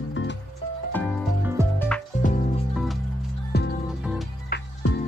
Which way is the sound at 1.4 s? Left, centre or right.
Centre.